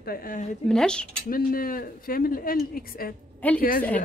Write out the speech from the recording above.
مناش؟ من فيها من L XL. L XL.